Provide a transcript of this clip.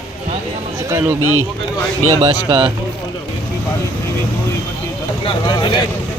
રજકાનું બી બે બાસકા.